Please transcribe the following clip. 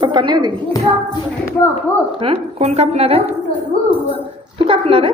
पप्पा नाही दे. हां, कोण कापणार आहे? तू कापणार आहे?